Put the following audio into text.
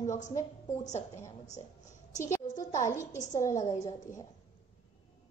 Box में पूछ सकते हैं मुझसे, ठीक है दोस्तों। ताली इस तरह लगाई जाती है।